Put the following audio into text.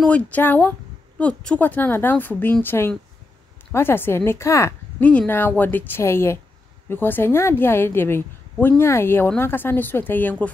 No ogyaa hɔ na otu kɔtena n'adamfo bi nkyɛn. Wate aseɛ? Ne kaa ne nyinaa wɔde kyɛeɛ because ɛnyɛ adeɛ a yɛde deɛ bɛn wonyaeɛ ɔno ankasa ne sweat ɛyɛ nkurɔfoɔ.